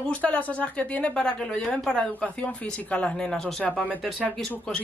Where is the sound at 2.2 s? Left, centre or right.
Left.